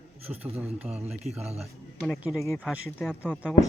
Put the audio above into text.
সুস্থ তদন্ত হলে কী করা যায়। মানে কি ফাঁসিতে আত্মহত্যা করছে?